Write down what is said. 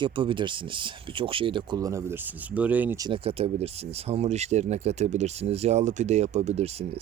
Yapabilirsiniz. Birçok şeyde kullanabilirsiniz. Böreğin içine katabilirsiniz. Hamur işlerine katabilirsiniz. Yağlı pide yapabilirsiniz.